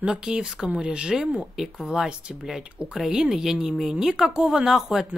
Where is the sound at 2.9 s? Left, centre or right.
Centre.